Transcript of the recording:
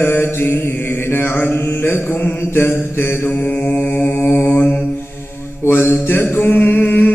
لعلكم تهتدون. ولتكن.